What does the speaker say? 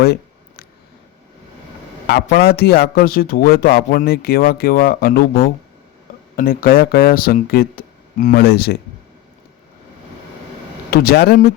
આપણાથી આકર્ષિત હોય તો આપણને કેવા કેવા અનુભવ અને કયા કયા સંકેત મળે છે? તો જ્યારે